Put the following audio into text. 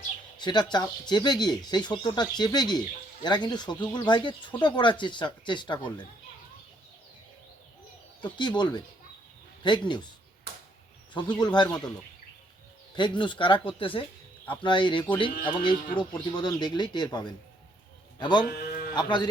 সেটা চেপে গিয়ে, সেই সত্যটা চেপে গিয়ে এরা কিন্তু শফিকুল ভাইকে ছোট করার চেষ্টা করলেন। তো কি বলবেন, ফেক নিউজ, শফিকুল ভাইয়ের মতো লোক ফেক নিউজ কারা করতেছে আপনারা এই রেকর্ডিং এবং এই পুরো প্রতিবেদন দেখলেই টের পাবেন। এবং আপনারা যদি